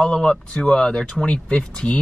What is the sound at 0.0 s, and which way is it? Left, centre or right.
Speech, centre.